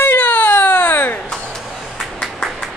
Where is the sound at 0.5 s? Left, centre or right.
Left.